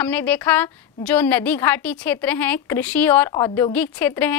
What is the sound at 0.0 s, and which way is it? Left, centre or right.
A woman's voice, centre.